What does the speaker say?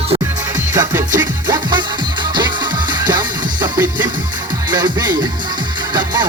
Step kick walk ปั๊บ kick jump split hip maybe double.